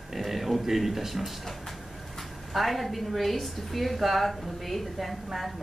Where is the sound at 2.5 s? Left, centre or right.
Centre.